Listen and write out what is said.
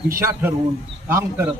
दिशा ठरवून काम करत.